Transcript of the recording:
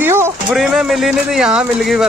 Free में मिली नहीं तो यहाँ मिल गई।